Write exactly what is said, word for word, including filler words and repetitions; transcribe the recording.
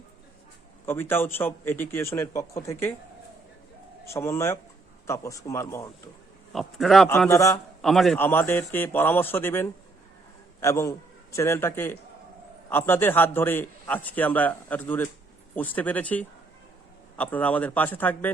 কবিতা উৎসব এডুকেশনের পক্ষ থেকে সমন্বয়ক তাপস কুমার মহন্ত। আপনারা আপনাদের আপনারা আমাদের আমাদেরকে পরামর্শ দেবেন এবং চ্যানেলটাকে আপনাদের হাত ধরে আজকে আমরা এত দূরে পৌঁছতে পেরেছি। আপনারা আমাদের পাশে থাকবেন।